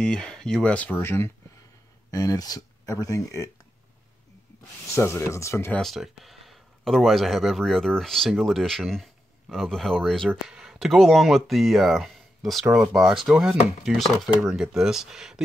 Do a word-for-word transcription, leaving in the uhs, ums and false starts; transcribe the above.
U S version, and it's everything it says it is. It's fantastic. Otherwise, I have every other single edition of the Hellraiser. To go along with the, uh, the Scarlet Box, go ahead and do yourself a favor and get this.